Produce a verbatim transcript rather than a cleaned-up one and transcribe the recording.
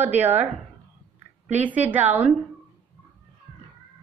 There. Please sit down.